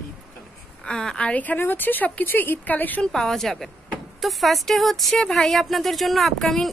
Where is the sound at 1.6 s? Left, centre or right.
Left.